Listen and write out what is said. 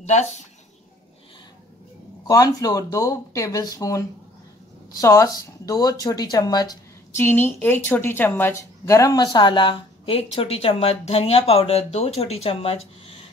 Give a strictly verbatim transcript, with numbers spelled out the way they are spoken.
दस, कॉर्नफ्लोर दो tablespoon, sauce दो छोटी चम्मच, चीनी एक छोटी चम्मच, गरम मसाला एक छोटी चम्मच, धनिया पाउडर दो छोटी चम्मच।